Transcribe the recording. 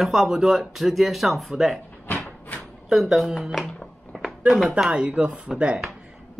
话不多，直接上福袋。噔噔，这么大一个福袋。